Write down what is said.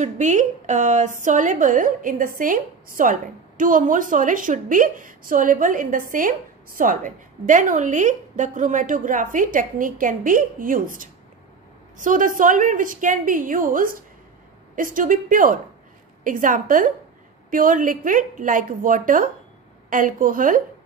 Be soluble in the same solvent. Two or more solids should be soluble in the same solvent. Then only the chromatography technique can be used. So the solvent which can be used is to be pure. Example, pure liquid like water, alcohol.